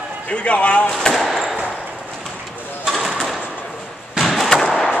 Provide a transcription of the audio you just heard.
Here we go, Alan.